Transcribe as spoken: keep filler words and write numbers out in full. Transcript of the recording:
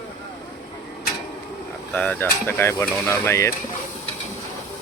आता जास्त काय बनवणार नाही आहेत.